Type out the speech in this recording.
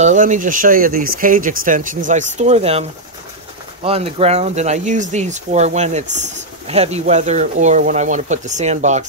Let me just show you these cage extensions. I store them on the ground, and I use these for when it's heavy weather or when I want to put the sandbox.